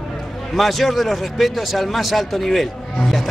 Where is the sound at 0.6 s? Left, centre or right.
Centre.